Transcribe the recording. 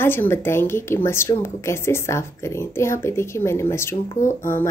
आज हम बताएंगे कि मशरूम को कैसे साफ़ करें। तो यहाँ पे देखिए मैंने मशरूम को